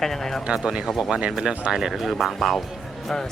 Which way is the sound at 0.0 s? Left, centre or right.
Centre.